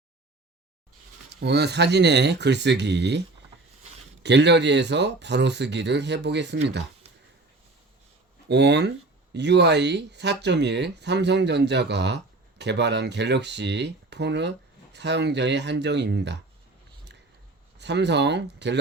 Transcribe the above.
오늘 사진에 글쓰기 갤러리에서 바로 쓰기를 해보겠습니다. On UI 4.1 삼성전자가 개발한 갤럭시 폰의 사용자의 한정입니다. 삼성.